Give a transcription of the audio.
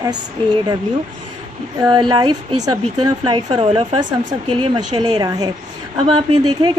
SAW। Life is a beacon of light for all of us, हम सब के लिए मशअल राह है। अब आप ये देखें।